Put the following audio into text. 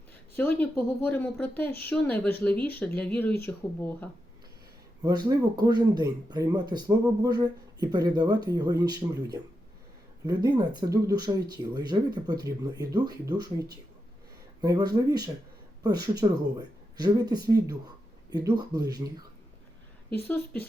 Сьогодні поговоримо про те, що найважливіше для віруючих у Бога. Важливо кожен день приймати Слово Боже і передавати його іншим людям. Людина – це дух, душа і тіло, і живити потрібно і дух, і душу, і тіло. Найважливіше, першочергове, живити свій дух і дух ближніх. Ісус після